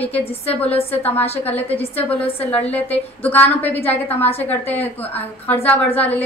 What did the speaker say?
के जिससे बोले उससे तमाशे कर लेते, जिससे बोले उससे लड़ लेते, दुकानों पे भी जाके तमाशे करते हैं, कर्जा वर्जा ले।